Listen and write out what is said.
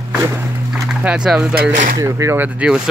Pat's having a better day too. He don't have to deal with